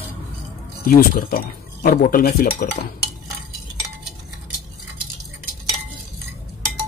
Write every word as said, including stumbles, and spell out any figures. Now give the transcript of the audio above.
Use करता हूँ और बोतल में फिलअप करता हूँ।